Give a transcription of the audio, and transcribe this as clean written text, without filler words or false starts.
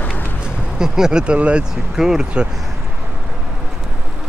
Ale to leci, kurczę.